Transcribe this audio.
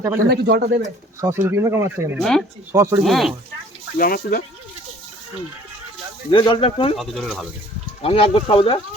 একটু জলটা দেবে। সরাসরি পিমে কামাচ্ছে কেন? সরাসরি পিমে। আমার দে, দে জলটা একটু। অত জোরে ভালো। আমি এক গোট খাবো দে।